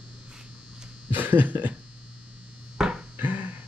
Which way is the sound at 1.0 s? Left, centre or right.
Right.